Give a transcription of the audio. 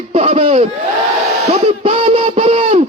হবে। যদি তা না পারেন।